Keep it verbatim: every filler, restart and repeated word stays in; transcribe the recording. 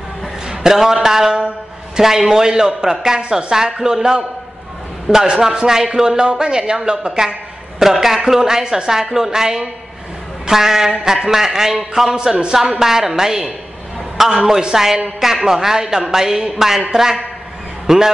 រហូតដល់ថ្ងៃមួយលោកប្រកាសសរសើរខ្លួនលោកដោយស្ងប់ស្ងាយខ្លួនលោកណាញាតិញោម។ លោកប្រកាសប្រកាសខ្លួនឯង សរសើរខ្លួនឯងថា អាត្មាអញខំសន្សំបារមីអស់មួយសែនកាប់មកហើយ ដើម្បីបានត្រាស់នៅ